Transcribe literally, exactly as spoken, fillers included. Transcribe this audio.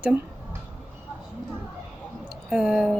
Ee,